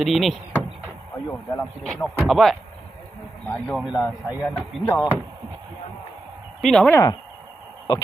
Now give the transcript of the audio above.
Jadi ni. Ayo, dalam sini penuh. Apa? Maklum lah, saya nak pindah. Pindah mana?